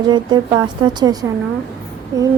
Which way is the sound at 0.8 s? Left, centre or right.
Centre.